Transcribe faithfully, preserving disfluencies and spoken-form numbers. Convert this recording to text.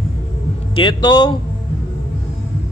Keto.